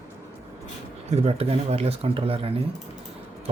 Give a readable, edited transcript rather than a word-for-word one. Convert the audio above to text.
ఇది పెట్టగానే wireless controller అని.